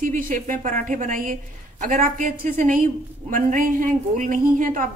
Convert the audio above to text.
किसी भी शेप में पराठे बनाइए। अगर आपके अच्छे से नहीं बन रहे हैं, गोल नहीं है, तो आप